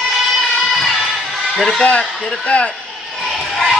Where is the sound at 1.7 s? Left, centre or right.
Left.